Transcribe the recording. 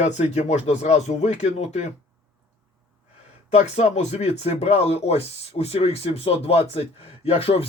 Гіацинтів можна зразу викинути. Так само звідси брали ось у CRX 720, якщо